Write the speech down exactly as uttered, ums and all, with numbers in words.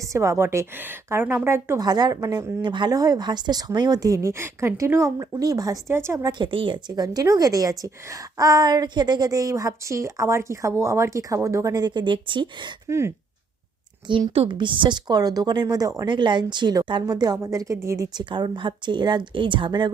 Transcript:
এসছে বা বটে, কারণ আমরা একটু ভাজার মানে ভালোভাবে ভাজতে সময়ও দিইনি। কন্টিনিউ উনি ভাজতে আছে, আমরা খেতেই আছি, কন্টিনিউ খেতেই আছি। আর খেতে খেতেই ভাবছি আবার কি খাবো, আবার কি খাবো, দোকানে দেখে দেখছি। হুম, কিন্তু বিশ্বাস করো দোকানের মধ্যে অনেক লাইন ছিল, তার মধ্যে আমাদেরকে দিয়ে দিচ্ছে, কারণ ভাবছে এরা এই ঝামেলাগুলো।